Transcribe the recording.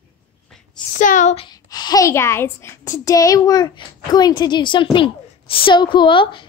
So, hey guys, today we're going to do something so cool.